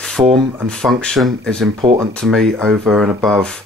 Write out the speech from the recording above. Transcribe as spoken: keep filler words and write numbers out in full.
Form and function is important to me over and above.